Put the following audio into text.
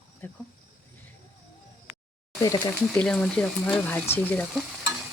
দেখো, তো এটাকে এখন তেলের মধ্যে এরকমভাবে ভাজছি, যে দেখো।